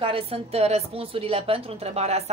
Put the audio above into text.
Care sunt răspunsurile pentru întrebarea.